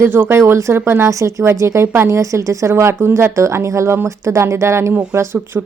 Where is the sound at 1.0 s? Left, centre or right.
Right.